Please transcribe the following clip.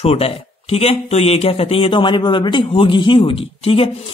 छोटा है, ठीक है। तो ये क्या कहते हैं, ये तो हमारी प्रोबेबिलिटी होगी ही होगी, ठीक है।